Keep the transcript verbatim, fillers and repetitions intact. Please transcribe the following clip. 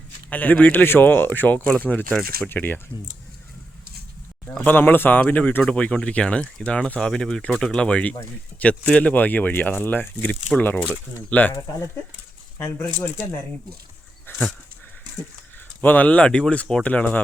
ഇത് വീട്ടിൽ show shock വളർത്തുന്ന ഒരു ടൈപ്പ് ചെടിയാണ്. അപ്പോൾ നമ്മൾ സാബിന്റെ വീട്ടിലോട്ട് പോയിക്കൊണ്ടിരിക്കുകയാണ്. ഇതാണ് സാബിന്റെ വീട്ടിലോട്ടുള്ള വഴി. ചെത്തുകല്ല് പാകിയ വഴിയാണ്. നല്ല ഗ്രിപ്പുള്ള റോഡ് അല്ലേ? മഴക്കാലത്ത് ഹാൻഡ് ബ്രേക്ക് വലിച്ചാൽ നിരങ്ങി പോവാ. അപ്പോൾ നല്ല അടിപൊളി സ്പോട്ടിലാണ്.